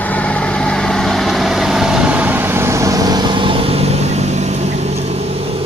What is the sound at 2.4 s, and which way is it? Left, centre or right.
Vehicle, right.